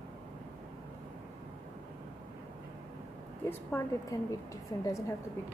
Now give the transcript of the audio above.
This part, it can be different, doesn't have to be.